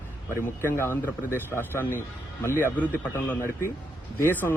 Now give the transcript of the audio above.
మరి ముఖ్యంగా ఆంధ్రప్రదేశ్ రాష్ట్రాన్ని మళ్ళీ అభివృద్ధి పటంలో నడిపి దేశంలో.